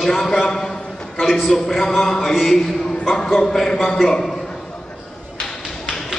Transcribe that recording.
Žáka, Calypso Praha a jejich Bako per Bako.